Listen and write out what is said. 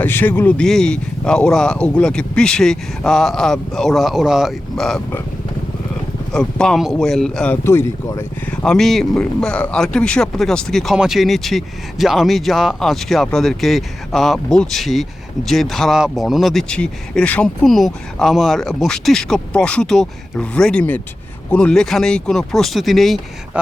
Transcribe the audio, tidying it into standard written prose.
সেগুলো দিয়েই ওরা ওগুলাকে পিষে ওরা পাম অয়েল তৈরি করে। আমি আরেকটা বিষয় আপনাদের কাছ থেকে ক্ষমা চেয়ে নিচ্ছি যে আমি যা আজকে আপনাদেরকে বলছি, যে ধারা বর্ণনা দিচ্ছি, এটা সম্পূর্ণ আমার মস্তিষ্ক প্রসূত, রেডিমেড, কোনো লেখা নেই, কোনো প্রস্তুতি নেই।